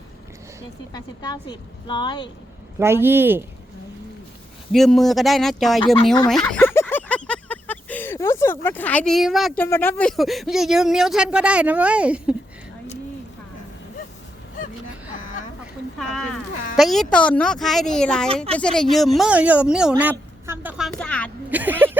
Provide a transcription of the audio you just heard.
70 80 90 100 120ยืมมือก็ได้นะจอยยืมนิ้วไหม รู้สึกมันขายดีมากจนมันนับไม่อยู่มันจะยืมนิ้วฉันก็ได้นะเว้ย 120ค่ะ นี่นะคะ ขอบคุณค่ะ แต่อีตนเนาะขายดีหลายจะได้ยืมมือยืมนิ้วนับ ทำแต่ความสะอาดแม่